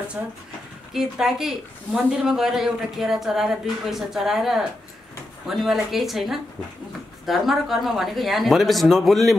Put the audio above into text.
कि ताकि मन्दिरमा गएर एउटा केरा चढाएर दुई पैसा चढाएर हुनेवाला केही छैन। धर्म र कर्म भनेको यहाँ भनेपछि नबोल्ने।